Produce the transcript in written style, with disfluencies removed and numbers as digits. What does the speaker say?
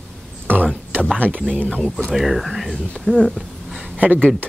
tobogganing over there and had a good